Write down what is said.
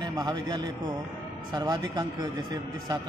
महाविद्यालय को सर्वाधिक अंक जैसे जिस छात्रा।